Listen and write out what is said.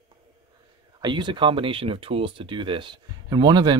I use a combination of tools to do this, and one of them